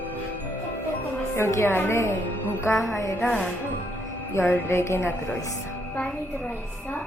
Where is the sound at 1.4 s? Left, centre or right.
Left.